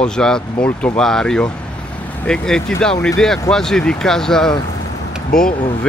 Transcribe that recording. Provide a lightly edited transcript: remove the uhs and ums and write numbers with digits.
Molto vario e ti dà un'idea quasi di casa, boh,